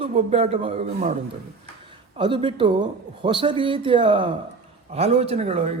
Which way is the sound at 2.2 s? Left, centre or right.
Centre.